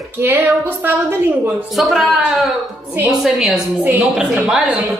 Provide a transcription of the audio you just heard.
Porque eu gostava da língua. Só pra você mesmo, não para trabalho, não para.